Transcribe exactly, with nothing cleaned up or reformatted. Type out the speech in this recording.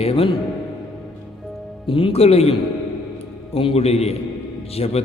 தேவன் உங்களையும் உங்களுடைய ஜெப.